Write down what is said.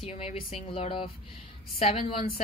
You may be seeing a lot of 717.